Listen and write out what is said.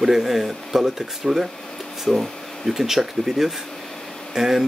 With a pellet extruder, so you can check the videos. And